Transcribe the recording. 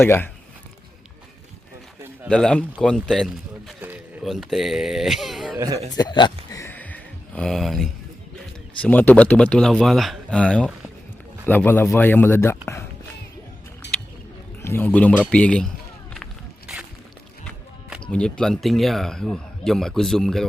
Dalam konten. Konten. Ha, ni. Semua tu batu-batu lava lah. Ha, tengok. Lava-lava yang meledak. Ni Gunung Merapi, geng. Bunyi planting ya. Jom aku zoom kalau.